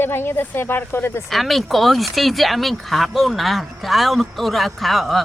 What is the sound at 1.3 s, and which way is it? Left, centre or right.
Speech, centre.